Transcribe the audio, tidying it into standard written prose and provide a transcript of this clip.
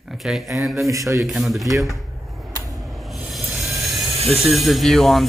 Okay, and let me show you kind of the view. This is the view on